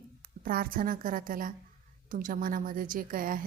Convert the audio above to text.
प्रार्थना करा त्याला, तुमच्या मनामध्ये जे काय आहे.